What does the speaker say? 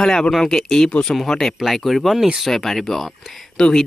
হ'লে আপোনালোকে এই পষ্টসমূহত এপ্লাই কৰিব নিশ্চয় পাৰিব। তো।